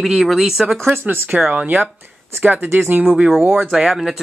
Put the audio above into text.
DVD release of A Christmas Carol, and yep, it's got the Disney Movie Rewards. I haven't.